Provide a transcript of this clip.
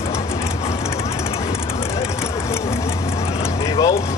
Steve Olson.